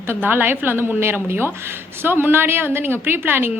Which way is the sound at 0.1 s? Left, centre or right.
Right.